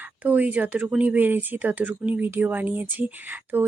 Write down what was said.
তো ওই যতটুকুনি পেরেছি ততটুকুনি ভিডিও বানিয়েছি। তো।